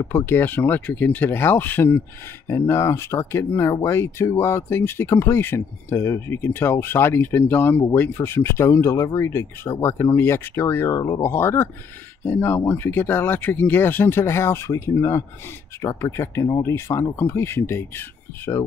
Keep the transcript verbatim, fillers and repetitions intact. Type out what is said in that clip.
Put gas and electric into the house and and uh, start getting our way to uh, things to completion. So as you can tell, siding's been done. We're waiting for some stone delivery to start working on the exterior a little harder. And uh, once we get that electric and gas into the house, we can uh, start projecting all these final completion dates. So.